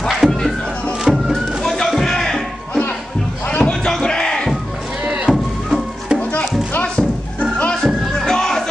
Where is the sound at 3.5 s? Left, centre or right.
Left.